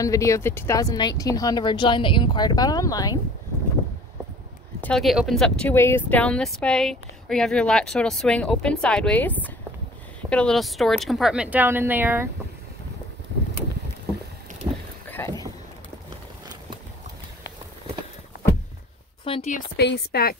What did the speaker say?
Video of the 2019 Honda Ridgeline that you inquired about online. Tailgate opens up two ways, down this way, or you have your latch so it'll swing open sideways. Got a little storage compartment down in there. Okay. Plenty of space back